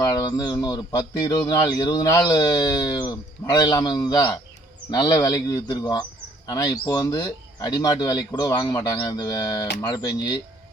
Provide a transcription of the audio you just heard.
வாழை வந்து இன்னும் ஒரு 10-20 நாள் 20 நாள் மழை இல்லாமல் இருந்தால் நல்ல விலைக்கு விற்றுருக்கோம். ஆனால் இப்போ வந்து அடிமாட்டு விலைக்கு கூட வாங்க மாட்டாங்க. இந்த மழை பெஞ்சி.